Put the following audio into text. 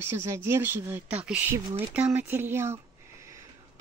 Все задерживаю. Так, из чего это материал?